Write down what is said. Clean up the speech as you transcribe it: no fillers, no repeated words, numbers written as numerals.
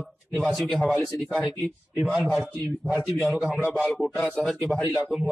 निवासियों के हवाले से लिखा है कि भारतीय विमानों का हमला बालकोटा शहर के बाहरी इलाकों में हुआ।